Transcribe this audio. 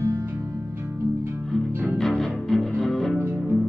(no speech)